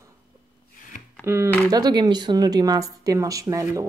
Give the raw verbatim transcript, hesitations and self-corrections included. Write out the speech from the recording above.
Mm, dato che mi sono rimasti dei marshmallow.